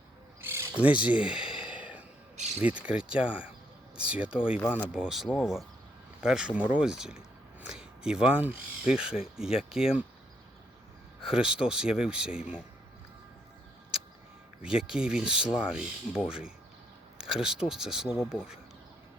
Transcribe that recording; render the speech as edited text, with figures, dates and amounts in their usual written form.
В книзі Відкриття святого Івана Богослова, в першому розділі, Іван пише, яким Христос явився йому, в якій він славі Божій. Христос – це Слово Боже.